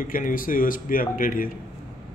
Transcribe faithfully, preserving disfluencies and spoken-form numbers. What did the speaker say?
You can use the U S B upgrade here.